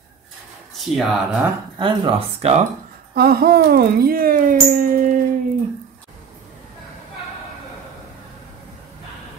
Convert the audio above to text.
Chiara and Roscoe are home! Yay!